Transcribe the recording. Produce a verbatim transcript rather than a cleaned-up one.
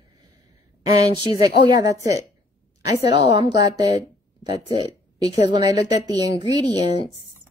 And she's like, oh yeah, that's it. I said, oh, I'm glad that that's it. Because when I looked at the ingredients,